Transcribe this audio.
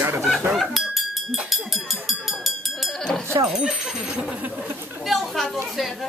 Ja, dat is zo. Zo. Nel gaat wat zeggen.